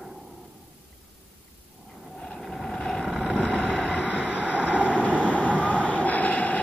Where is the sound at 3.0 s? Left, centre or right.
Centre.